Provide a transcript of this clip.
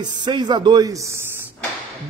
6-2.